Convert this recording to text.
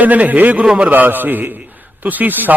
کہندے نیں، ہے گرو امرداس جی، تسیں۔